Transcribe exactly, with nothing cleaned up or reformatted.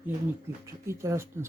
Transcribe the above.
Miernik liczy. I teraz w ten